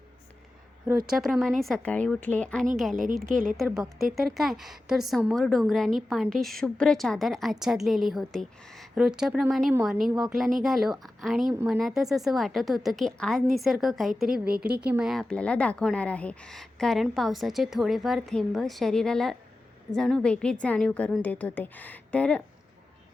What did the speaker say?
रोजच्याप्रमाणे सकाळी उठले आणि गॅलरीत गेले तर बघते तर काय, तर समोर डोंगरांनी पांढरी शुभ्र चादर आच्छादलेली होती. रोजच्याप्रमाणे मॉर्निंग वॉकला निघालो आणि मनातच असं वाटत होतं की आज निसर्ग काहीतरी वेगळी किमया आपल्याला दाखवणार आहे, कारण पावसाचे थोडेफार थेंब शरीराला जणू वेगळीच जाणीव करून देत होते. तर.